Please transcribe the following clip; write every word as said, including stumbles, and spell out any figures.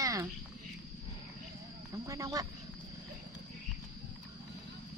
Nóng quá, nóng quá.